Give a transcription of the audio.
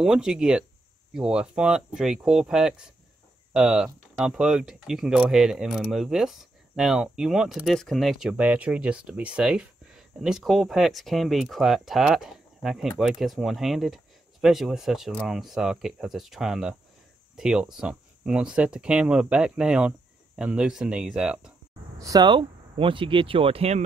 Once you get your front three Coilpacks unplugged, you can go ahead and remove this. Now, you want to disconnect your battery just to be safe. And these Coilpacks can be quite tight, and I can't break this one-handed, especially with such a long socket because it's trying to tilt. So I'm going to set the camera back down and loosen these out. So, once you get your 10